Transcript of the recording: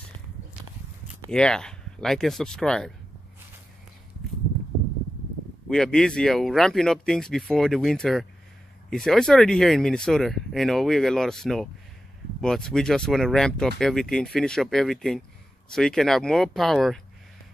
Yeah, like and subscribe. We are busy. We're ramping up things before the winter. It's already here in Minnesota. You know, we have a lot of snow, but we just want to ramp up everything, finish up everything, so you can have more power.